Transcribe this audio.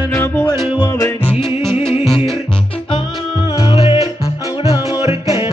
No vuelvo a venir a ver a un amor que